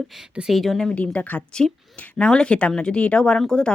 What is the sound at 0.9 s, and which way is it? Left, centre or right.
Speech, left.